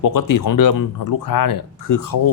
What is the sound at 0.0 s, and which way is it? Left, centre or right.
Speech, left.